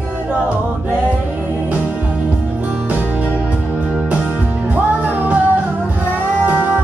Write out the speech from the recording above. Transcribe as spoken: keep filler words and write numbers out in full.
Good old days. One.